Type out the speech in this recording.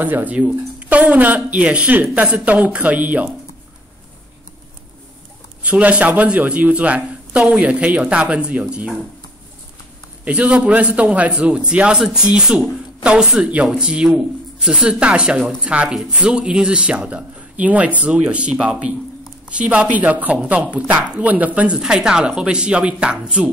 分子有机物。动物呢也是，但是动物可以有，除了小分子有机物之外，动物也可以有大分子有机物。也就是说，不论是动物还是植物，只要是激素都是有机物，只是大小有差别。植物一定是小的，因为植物有细胞壁，细胞壁的孔洞不大。如果你的分子太大了，会被细胞壁挡住。